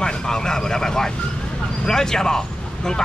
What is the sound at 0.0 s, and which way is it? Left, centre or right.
Speech, centre.